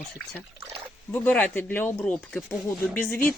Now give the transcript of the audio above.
Вибирайте для обробки погоду без вітру.